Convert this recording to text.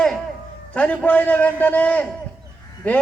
చనిపోయిన వెంటనే.